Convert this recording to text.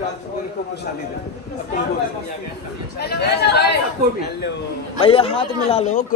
खूब खुशहाली दे। भैया हाथ मिला लो।